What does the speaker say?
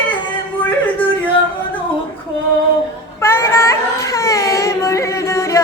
물들여 놓고 빨갛게 물들여.